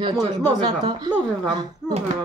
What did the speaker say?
Mówię wam.